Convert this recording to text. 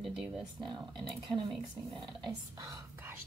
To do this now, and it kind of makes me mad. Oh gosh.